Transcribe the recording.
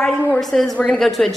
Riding horses. We're gonna go to a